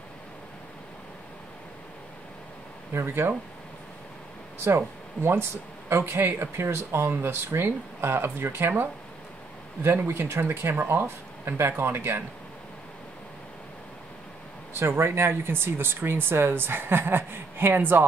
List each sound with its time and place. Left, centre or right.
2.9 s speech: right
4.6 s speech: right
9.8 s speech: right
14.7 s speech: right